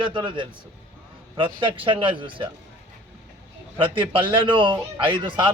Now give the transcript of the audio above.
చేతులు తెలుసు, ప్రత్యక్షంగా చూసా. ప్రతి పల్లెను 5 సార్లు.